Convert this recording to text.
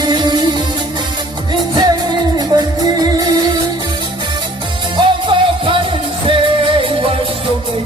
인생이 뭔지 오고 가는 세월 속에.